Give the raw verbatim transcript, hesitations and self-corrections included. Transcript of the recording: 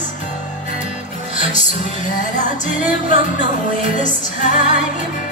So glad I didn't run away this time.